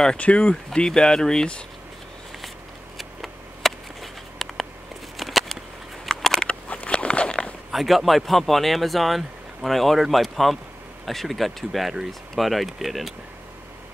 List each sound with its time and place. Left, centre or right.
0.2 s speech: left
3.0 s a sound: centre
6.4 s walk: left
7.7 s speech: centre